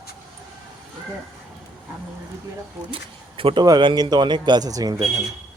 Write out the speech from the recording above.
এটা আমি ভিডিওটা করি। ছোট বাগান কিন্তু অনেক গাছ আছে কিন্তু এখানে।